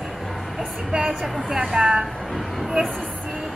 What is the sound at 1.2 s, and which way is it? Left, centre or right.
Speech, centre.